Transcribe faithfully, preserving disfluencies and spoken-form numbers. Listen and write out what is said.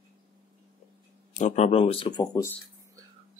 No problem with the focus.